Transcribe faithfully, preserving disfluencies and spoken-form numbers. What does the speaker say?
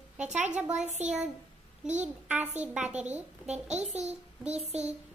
Rechargeable sealed lead acid battery, then A C, D C.